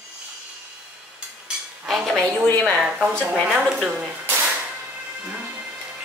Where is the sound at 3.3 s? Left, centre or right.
Centre.